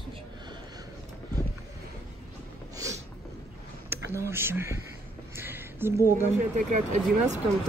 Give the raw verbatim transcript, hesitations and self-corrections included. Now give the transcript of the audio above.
Ну, в общем, с Богом. Это играть один раз, потом.